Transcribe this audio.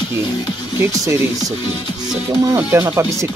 Aqui. O que que seria isso aqui? Isso aqui é uma lanterna para bicicleta.